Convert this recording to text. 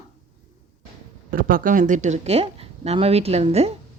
ஒரு பக்கம் வெந்துட்டு இருக்குது. நம்ம வீட்டிலேருந்து.